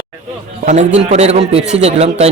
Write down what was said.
অনেকদিন পরে এরকম পেপসি দেখলাম, তাই।